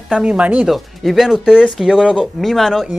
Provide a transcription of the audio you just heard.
Está mi manito. Y vean ustedes que yo coloco mi mano y